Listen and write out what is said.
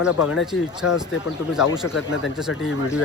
मला बघण्याची इच्छा असते पण तुम्ही जाऊ शकत नाही, त्यांच्यासाठी ही व्हिडिओ.